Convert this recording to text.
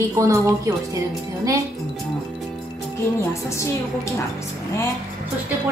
この動きをしてるんですよね。時計に優しい動きなんですよね。そしてこ